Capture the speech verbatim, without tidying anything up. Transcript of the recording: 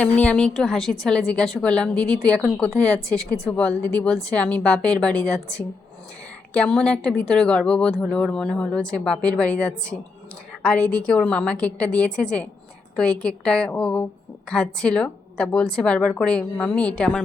এমনি আমি একটু হাসির ছলে জিজ্ঞাসা করলাম, দিদি তুই এখন কোথায় যাচ্ছিস কিছু বল। দিদি বলছে আমি বাপের বাড়ি যাচ্ছি। কেমন একটা ভিতরে গর্ববোধ হলো ওর, মনে হলো যে বাপের বাড়ি যাচ্ছি। আর এদিকে ওর মামা কেকটা দিয়েছে যে, তো এই কেকটা ও খাচ্ছিল, তা বলছে বারবার করে, মাম্মি এটা আমার।